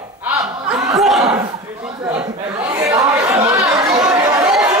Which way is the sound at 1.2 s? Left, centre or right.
Centre.